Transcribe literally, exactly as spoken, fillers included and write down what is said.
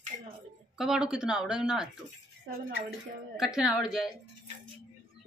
कबाड़ो कितना आवड़ा ना तो सब ना आवड़ जाए, कट्ठे ना आवड़ जाए।